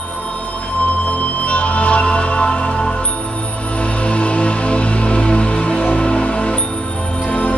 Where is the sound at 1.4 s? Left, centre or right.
Left.